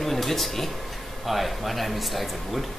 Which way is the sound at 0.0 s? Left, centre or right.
Centre.